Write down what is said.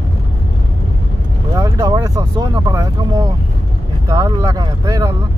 Voy a grabar esa zona para ver cómo está la carretera.